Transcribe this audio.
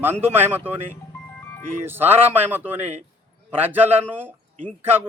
మందు మహిమతోని, ఈ సారా మహిమతోని ప్రజలను ఇంకా.